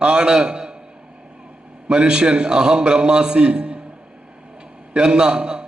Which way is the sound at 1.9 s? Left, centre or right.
Right.